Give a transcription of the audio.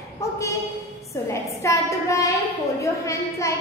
Okay, so let's start the rhyme. Hold your hands like